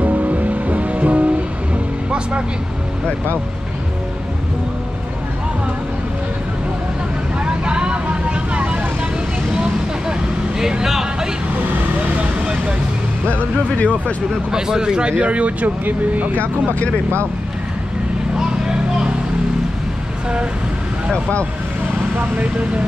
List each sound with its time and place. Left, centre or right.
0.0 s music: right
7.3 s vehicle: right
10.6 s a sound: centre
13.3 s speech: left
14.5 s speech: centre; by 15.7 s right
21.1 s speech: left
22.4 s speech: right